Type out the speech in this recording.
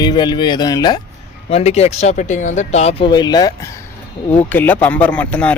Revalue எதுவும் இல்லை. வண்டிக்கு எக்ஸ்ட்ரா ஃபிட்டிங் வந்து டாப்பு இல்லை, ஊக்கு இல்லை, பம்பர் மட்டும்தான்.